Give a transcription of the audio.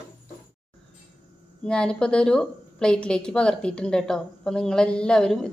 ഞാനിപ്പോൾ ഇതൊരു പ്ലേറ്റിലേക്ക് പകർത്തിയിട്ടുണ്ട് കേട്ടോ. അപ്പോൾ നിങ്ങളെല്ലാവരും.